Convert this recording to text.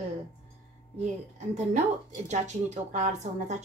እንትን ነው። እጃችን ይጠቁራል፣ ሰውነታችን።